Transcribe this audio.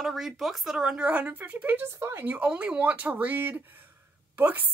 To read books that are under 150 pages, fine. You only want to read books.